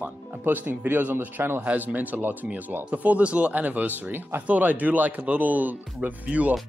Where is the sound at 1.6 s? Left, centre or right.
Right.